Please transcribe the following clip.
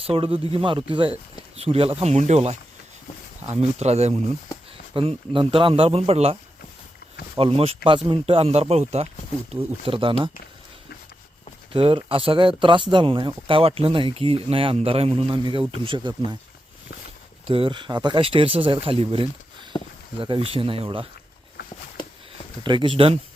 असं वाटत होती की मारुतीचा आहे, सूर्याला थांबून ठेवला आहे, आम्ही उतरायचं आहे म्हणून. पण नंतर अंधार पण पडला. ऑलमोस्ट 5 मिनटं अंधार पण होता उतरताना. तर असा काय त्रास झाला नाही, काय वाटलं नाही की नाही, अंधार आहे म्हणून आम्ही काय उतरू शकत नाही. तर आता काय स्टेअर्सच आहेत खालीपर्यंत, त्याचा काय विषय नाही एवढा. Trek is done.